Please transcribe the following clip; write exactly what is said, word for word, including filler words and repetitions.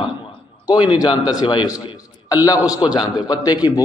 कोई नहीं जानता सिवाय उसके, अल्लाह उसको जानते। पत्ते की।